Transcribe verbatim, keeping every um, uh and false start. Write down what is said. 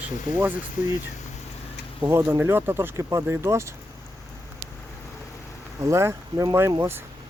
Автовозик стоїть. Погода нельотна, трошки падає дощ. Але ми маємо ось.